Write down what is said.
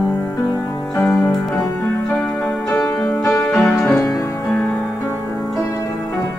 (no speech)